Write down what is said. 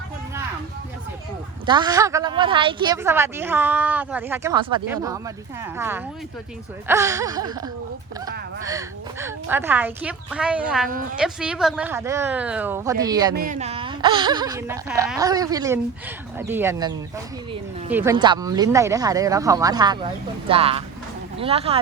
คนงามเนี่ยเสียปลูก จ้ากำลังมาถ่ายคลิปสวัสดีค่ะ สวัสดีค่ะแก้มหอมสวัสดี แก้ม ค่ะ หอมสวัสดีค่ะ ค่ะ อุ้ยตัวจริงสวยกว่าในยูทูบคุณป้าว่าอยู่ มาถ่ายคลิปให้ทาง FC เบิ่งนะคะเด้อพอดีอัน แม่นะพี่ลินนะคะ เอ้ยพี่ลินพอดีอันนั้น ต้องพี่ลินนะ ที่เพิ่นจำลิ้นได้เด้อค่ะเด้อแล้วเขามาทัก สวยคนสวย จ้านี่ละค่ะ.